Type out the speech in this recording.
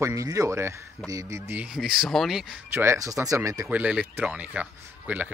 Poi migliore di Sony, cioè sostanzialmente quella elettronica, quella che